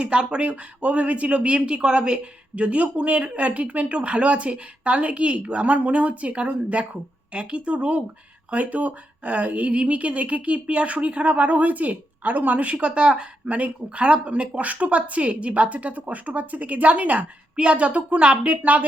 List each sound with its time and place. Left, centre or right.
0.0 s speech: right
12.7 s speech: right
17.6 s speech: right
18.6 s speech: right